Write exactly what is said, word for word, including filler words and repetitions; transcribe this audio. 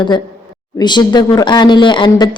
വിശുദ്ധ ഖുർആനിലെ അൻപത്തി.